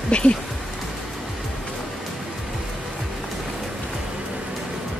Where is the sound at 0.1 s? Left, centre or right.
Left.